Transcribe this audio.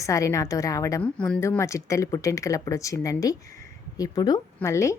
సారి నాతో రావడం. ముందు మా చిట్టల్లి పుట్టెంటుకలప్పుడు వచ్చిందండి. ఇప్పుడు మళ్ళీ.